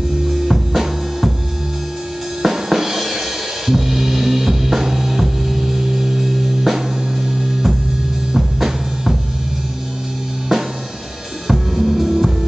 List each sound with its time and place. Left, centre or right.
0.5 s music: centre
2.4 s music: centre
8.3 s drum: centre
10.5 s music: centre